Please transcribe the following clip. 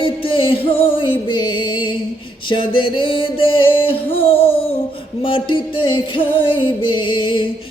হইবে, সাদের দেহ মাটিতে খাইবে।